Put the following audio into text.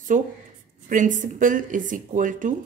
So principal is equal to